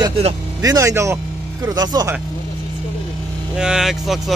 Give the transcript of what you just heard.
やってた。出ないんだもん。袋出そう。はい。くそくそ。